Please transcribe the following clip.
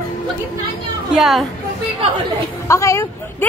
Magitna niyo ako. Yeah. Okay.